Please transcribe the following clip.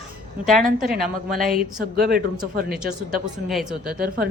त्यानंतर आहे ना मग मला हे सगळं बेडरूमचं फर्निचरसुद्धा पुसून घ्यायचं होतं. तर.